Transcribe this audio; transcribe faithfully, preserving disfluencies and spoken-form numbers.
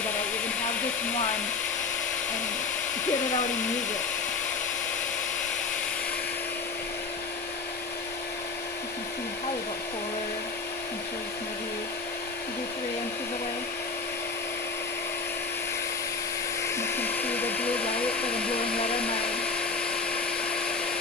That I even have this one and get it out and use it. You can see probably about four inches, maybe, maybe three inches away. You can see the blue light, or the blue and red are my